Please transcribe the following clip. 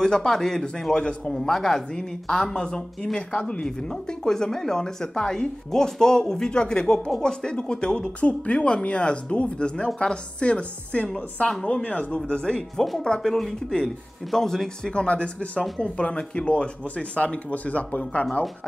Dois aparelhos, né, em lojas como Magazine, Amazon e Mercado Livre. Não tem coisa melhor, né? Você tá aí, gostou, o vídeo agregou, pô, gostei do conteúdo, supriu as minhas dúvidas, né? O cara sanou minhas dúvidas aí, vou comprar pelo link dele. Então os links ficam na descrição, comprando aqui, lógico, vocês sabem que vocês apoiam o canal.